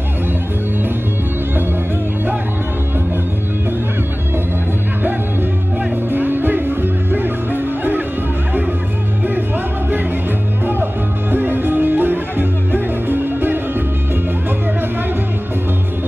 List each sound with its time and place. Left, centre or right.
6.1 s music: right
11.3 s music: right